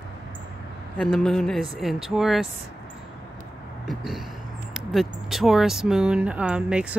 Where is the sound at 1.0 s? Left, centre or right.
Centre.